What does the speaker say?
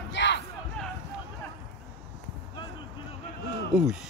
Ui.